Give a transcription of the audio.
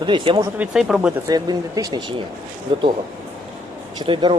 Дивись, я можу тобі цей пробити, це якби ідентичний чи ні? До того. Чи той дорожчий?